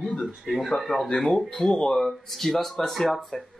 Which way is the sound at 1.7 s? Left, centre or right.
Centre.